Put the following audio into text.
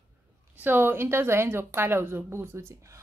So into ozoyenza yokuqala, uzobuza ukuthi.